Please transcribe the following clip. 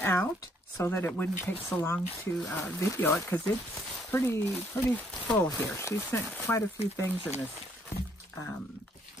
Out so that it wouldn't take so long to video it, because it's pretty full here. She sent quite a few things in this.